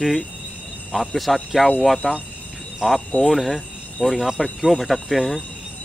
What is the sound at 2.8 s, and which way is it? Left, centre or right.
Speech, right.